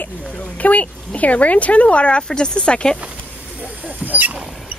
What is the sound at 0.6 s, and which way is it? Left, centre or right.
Speech, left.